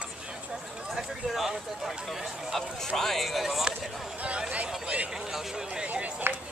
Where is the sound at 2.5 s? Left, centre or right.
Centre.